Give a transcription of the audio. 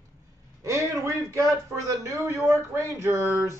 And we've got for the New York Rangers,